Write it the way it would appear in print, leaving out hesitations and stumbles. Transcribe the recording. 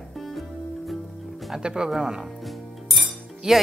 Não tem problema não. E aí?